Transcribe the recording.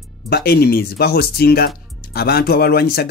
ba enemies, bahostinga abantu abalwanyisa.